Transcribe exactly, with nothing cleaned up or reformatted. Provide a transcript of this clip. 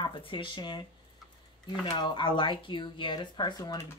Competition. You know, I like you. Yeah, this person wanted to